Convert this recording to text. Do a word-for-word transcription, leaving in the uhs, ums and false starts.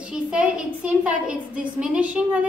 She said it seems that it's diminishing a